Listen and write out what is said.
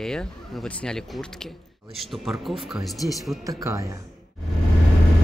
Мы вот сняли куртки. Что парковка здесь вот такая.